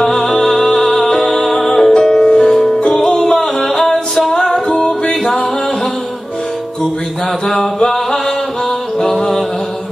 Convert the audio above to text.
Kumaan sa kupina, kupina da ba.